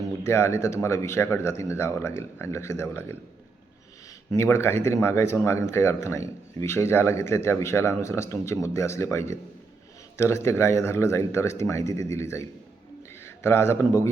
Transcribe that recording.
मुद्दे आले तर तुम्हाला विषयाकडे जातीनं जावं लागेल आणि लक्ष द्यावं लागेल. निवड काहीतरी मागायचं म्हणून मागण्यात काही अर्थ नाही. विषय ज्याला घेतले त्या विषयाला अनुसरूनच तुमचे मुद्दे असले पाहिजेत, तरच ते ग्राह्य धरलं जाईल, तरच ती माहिती ती दिली जाईल. तर आज आपण बघूया.